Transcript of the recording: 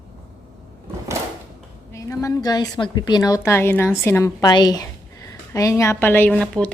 Ngayon naman guys, magpipinaw tayo ng sinampay. Ayan nga pala yung naputi.